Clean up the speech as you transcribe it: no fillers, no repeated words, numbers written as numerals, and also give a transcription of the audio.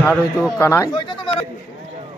আৰু এইটো কানাই।